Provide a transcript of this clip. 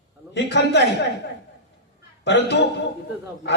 ही खंत आहे, परंतु.